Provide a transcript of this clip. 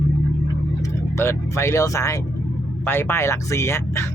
เปิดไฟเลี้ยวซ้าย ไปป้ายหลักสี่ฮะ